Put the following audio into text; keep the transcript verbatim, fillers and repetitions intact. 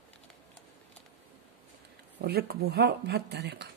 ونركبوها بهذه الطريقة.